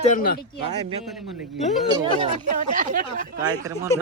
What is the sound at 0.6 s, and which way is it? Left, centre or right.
Speech, right.